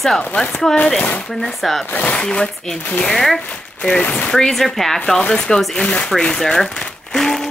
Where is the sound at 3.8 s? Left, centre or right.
Left.